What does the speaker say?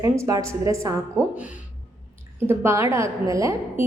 Seconds ಬಾಡಿಸಿದ್ರೆ ಸಾಕು. ಇದು ಬಾಡಾದಮೇಲೆ.